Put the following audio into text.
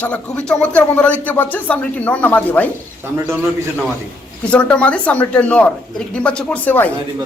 খুবই চমৎকার বন্ধুরা দেখতে পাচ্ছেন, সামনে একটি নর না মাদি ভাই? সামনেটা নর, পিছনে মাদি। পিছনেরটা মাদি, সামনেরটা নর। এটা কি ডিম বাচ্চা করছে ভাই? হ্যাঁ, ডিম।